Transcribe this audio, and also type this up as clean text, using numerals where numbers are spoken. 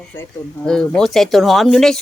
ใส่ต้นหอม เออ หมกใส่ต้นหอมอยู่ใน